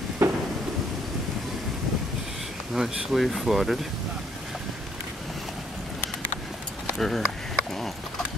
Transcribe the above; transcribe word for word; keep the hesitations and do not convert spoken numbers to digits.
Nicely flooded. Oh.